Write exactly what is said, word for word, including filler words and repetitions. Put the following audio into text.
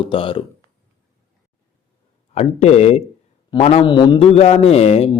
అంటే మనం ముందుగానే.